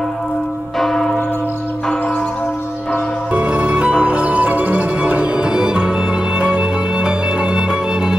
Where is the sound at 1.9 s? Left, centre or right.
Left.